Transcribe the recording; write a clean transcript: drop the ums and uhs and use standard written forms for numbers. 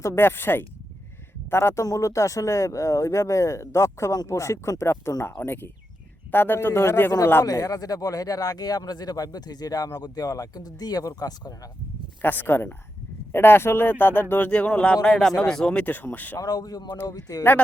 তো ব্যবসায়ী, তারা তো মূলত আসলে ওইভাবে দক্ষ এবং প্রশিক্ষণ প্রাপ্ত না অনেকেই, তাদের তো দোষ দিয়ে কোনো লাভ নেই। এরা যেটা বলে এটার আগে আমরা যেটা ভাববে থই যে এটা আমরা দেওয়া লাগে, কিন্তু দিয়ে আবার কাজ করে না। কাজ করে না। এটা আসলে তাদের দোষ দিয়ে কোনো লাভ নাই, এটা আপনাকে জমিতে সমস্যা। আমরা মনে অভিতে না, একটা।